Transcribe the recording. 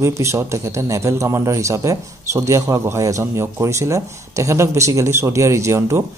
পিছত তেখেতে naval commander হিচাপে চদিয়াখোৱা গোহাঁই এজন নিয়োগ কৰিছিলে। তেখেতক বেচিকেলি চদিয়া ৰিজিয়নটো।